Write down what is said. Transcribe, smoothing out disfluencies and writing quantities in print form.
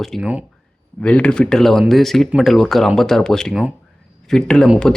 போஸ்டிங்கும், welder ஃபிட்டரில் வந்து sheet metal worker 56 போஸ்டிங்கும், ஃபிட்டரில் 30.